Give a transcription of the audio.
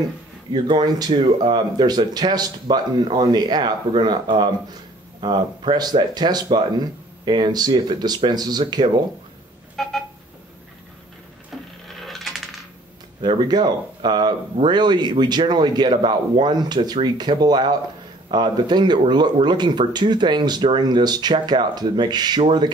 You're going to, there's a test button on the app. We're going to press that test button and see if it dispenses a kibble. There we go. Really, we generally get about 1 to 3 kibble out. The thing that we're looking for two things during this checkout to make sure the